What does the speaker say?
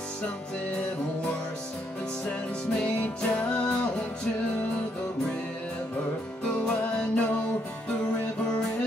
Something worse that sends me down to the river, though I know the river.